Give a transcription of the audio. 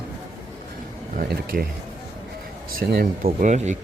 이렇게 스님복을.